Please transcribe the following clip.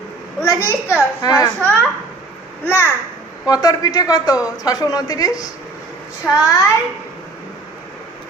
29 তো। হ্যাঁ। 600 না। কতর পিঠে কত? 629। 6।